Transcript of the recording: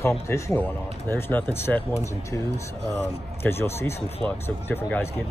Competition going on. There's nothing set ones and twos, because you'll see some flux of different guys getting.